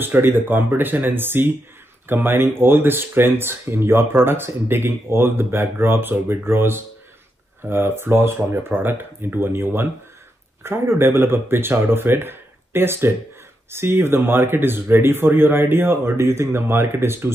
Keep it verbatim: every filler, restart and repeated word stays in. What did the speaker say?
Study the competition and see combining all the strengths in your products and taking all the backdrops or withdraws, uh, flaws from your product into a new one. Try to develop a pitch out of it, test it, see if the market is ready for your idea or do you think the market is too